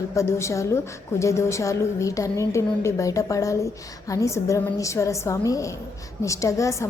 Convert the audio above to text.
అల్పదోషాలు, కుజదోషాలు వీటన్నింటి నుండి బయటపడాలి అని సుబ్రహ్మణ్యేశ్వర స్వామి నిష్టగా.